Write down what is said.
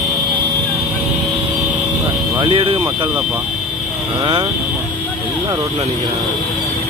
வழி எடுக்க மக்கள் தான்ப்பா. எல்லாம் ரோட்டில் நிற்கிறாங்க.